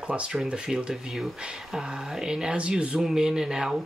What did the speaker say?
Cluster in the field of view. And as you zoom in and out,